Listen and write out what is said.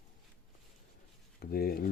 Gdy